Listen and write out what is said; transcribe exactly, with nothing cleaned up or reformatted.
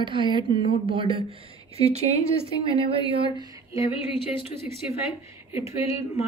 Hi-hat note border. If you change this thing, whenever your level reaches to sixty-five, it will